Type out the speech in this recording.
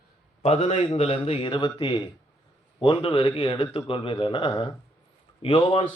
15லேருந்து 21 வரைக்கும் எடுத்துக்கொள்வீர்கள்னா, யோவான்.